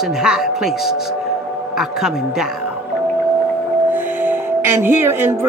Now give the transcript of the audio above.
In high places are coming down. And here in